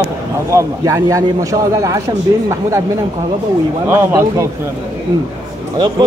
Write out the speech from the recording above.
يعني ما شاء الله العشم بين محمود عبد المنعم كهربا وأمح الدوري. هيبقى.